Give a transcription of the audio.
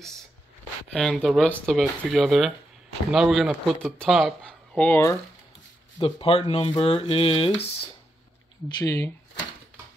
And the rest of it together. Now we're gonna put the top, or the part number is G.